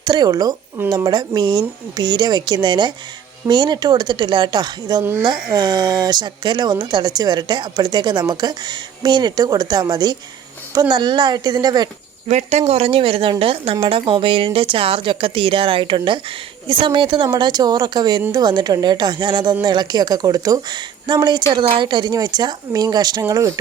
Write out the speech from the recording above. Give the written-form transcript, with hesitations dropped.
ഇത്രയേ ഉള്ളൂ നമ്മുടെ മീൻ പീര വെക്കുന്നതിന്. മീനിട്ട് കൊടുത്തിട്ടില്ല കേട്ടോ. ഇതൊന്ന് ശക്കല ഒന്ന് തിളച്ച് വരട്ടെ, അപ്പോഴത്തേക്ക് നമുക്ക് മീനിട്ട് കൊടുത്താൽ മതി. ഇപ്പം നല്ലതായിട്ട് ഇതിന്റെ വെട്ടം കുറഞ്ഞ് വരുന്നുണ്ട്. നമ്മുടെ മൊബൈലിന്റെ ചാർജൊക്കെ തീരാറായിട്ടുണ്ട്. ഈ സമയത്ത് നമ്മുടെ ചോറൊക്കെ വെന്ത് വന്നിട്ടുണ്ട് കേട്ടോ. ഞാനതൊന്ന് ഇളക്കിയൊക്കെ കൊടുത്തു. നമ്മൾ ഈ ചെറുതായിട്ട് അരിഞ്ഞു വെച്ച മീൻ കഷ്ണങ്ങളും ഇട്ട്.